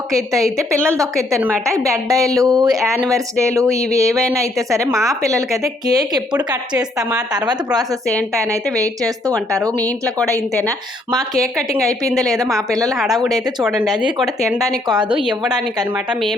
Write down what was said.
ఒక ఎత్తు అయితే పిల్లలది ఒక ఎత్తు అనమాట. బర్త్డేలు, యానివర్సరీలు ఇవి ఏవైనా అయితే సరే మా పిల్లలకైతే కేక్ ఎప్పుడు కట్ చేస్తామా, తర్వాత ప్రాసెస్ ఏంటని అయితే వెయిట్ చేస్తూ ఉంటారు. మీ ఇంట్లో కూడా ఇంతేనా? మా కేక్ కటింగ్ అయిపోయిందో లేదో మా పిల్లల హడావుడి అయితే చూడండి. అది కూడా తినడానికి కాదు, ఇవ్వడానికి అనమాట. మేము.